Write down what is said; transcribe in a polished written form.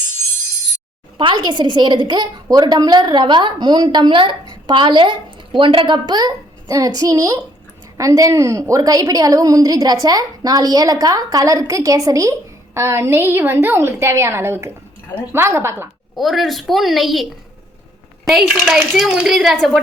பால் கேசரி செய்கிறதுக்கு 1 tumbler rava, 3 tumbler பால், 1.5 cup சீனி, and then ஒரு கைப்பிடி அளவு முந்திரி திராட்சை, 4 ஏலக்காய், கலருக்கு கேசரி, நெய் வந்து உங்களுக்கு தேவையான அளவுக்கு. வாங்க பார்க்கலாம். ஒரு ஸ்பூன் நெய். நெய் சூடாயிடுச்சு. முந்திரி திராட்சை போட்டு.